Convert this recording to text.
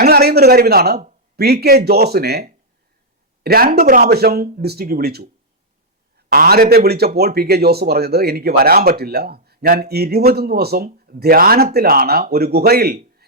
ഞങ്ങൾ അറിയുന്നൊരു കാര്യം ഇതാണ്, PK ജോസിനെ 2 പ്രാവശ്യം ഡിസ്ട്രിക്ട് വിളിച്ചു. ആദ്യത്തെ വിളിച്ചപ്പോൾ PK Jose പറഞ്ഞത് എനിക്ക് വരാൻ പറ്റില്ല, ഞാൻ 20 ദിവസം ധ്യാനത്തിലാണ്, ഒരു ഗുഹയിൽ.